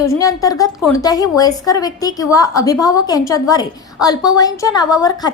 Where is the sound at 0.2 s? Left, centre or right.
Centre.